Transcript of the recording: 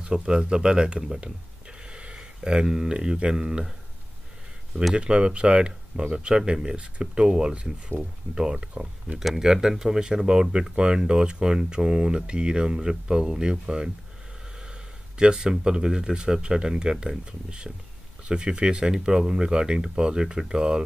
So press the bell icon button, and you can visit my website. My website name is cryptowalletsinfo.com. You can get the information about Bitcoin, Dogecoin, Tron, Ethereum, Ripple, Newcoin. Just simple visit this website and get the information. So if you face any problem regarding deposit, withdrawal,